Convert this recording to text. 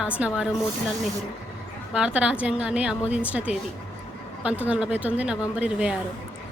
రాసిన వారు మోతీలాల్ నెహ్రూ. భారత రాజ్యాంగాన్ని ఆమోదించిన తేదీ 1949 నవంబర్ 26.